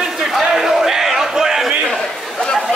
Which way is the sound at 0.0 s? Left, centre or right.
Centre.